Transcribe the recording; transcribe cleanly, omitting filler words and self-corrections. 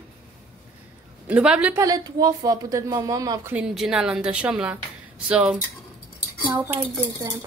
Nou pa vle pale twò fò, poutèt manman m ap clean Gina lan chanm la. So, Non, ou pa bezwen.